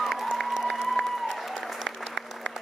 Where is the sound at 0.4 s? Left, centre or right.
Centre.